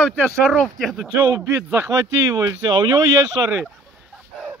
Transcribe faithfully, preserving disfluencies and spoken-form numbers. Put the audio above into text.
У тебя шаров нету, что убит, захвати его и все. А у него есть шары.